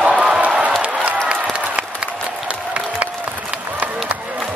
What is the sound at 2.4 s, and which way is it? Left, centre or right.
Applause, right.